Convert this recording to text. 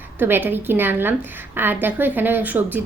তো ব্যাটারি কিনে আনলাম। আর দেখো এখানে সবজি।